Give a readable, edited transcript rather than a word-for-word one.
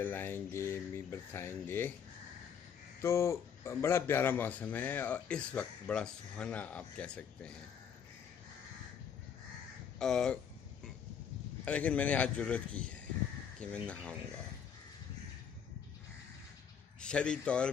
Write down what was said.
लाएंगे, मी बरसाएंगे। तो बड़ा प्यारा मौसम है और इस वक्त बड़ा सुहाना आप कह सकते हैं। लेकिन मैंने आज ज़रूरत की है कि मैं नहाऊंगा। शरी तौर।